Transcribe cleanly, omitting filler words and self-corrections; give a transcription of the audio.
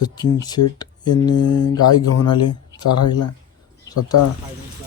सचिन शेठ यांनी गाय घेऊन आले चारायला स्वतः.